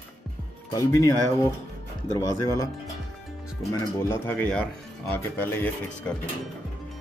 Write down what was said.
कल भी नहीं आया वो दरवाजे वाला, इसको मैंने बोला था कि यार आके पहले ये फिक्स कर दो।